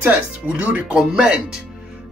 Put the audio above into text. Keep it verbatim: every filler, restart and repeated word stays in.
Test will you recommend?